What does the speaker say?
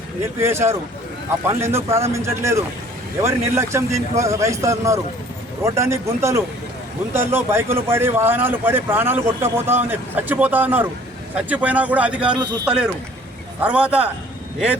నిలిపివేశారు. ఆ పనులు ఎందుకు ప్రారంభించట్లేదు? ఎవరి నిర్లక్ష్యం దీనికి వహిస్తున్నారు? రోడ్డన్ని గుంతలు, గుంతల్లో బైకులు పడి, వాహనాలు పడి ప్రాణాలు కొట్టుకపోతా ఉంది, చచ్చిపోతా ఉన్నారు. చచ్చిపోయినా కూడా అధికారులు చూస్తలేరు. తర్వాత ఏ